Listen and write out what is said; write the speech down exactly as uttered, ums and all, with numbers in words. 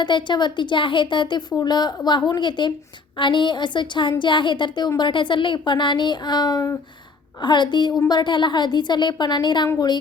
त्याच्यावरती जे आहे तर ते फुलं वाहून घेते आणि असं छान जे आहे तर ते उंबरठ्याचं लेपन आणि हळदी, उंबरठ्याला हळदीचं लेपन आणि रांगोळी.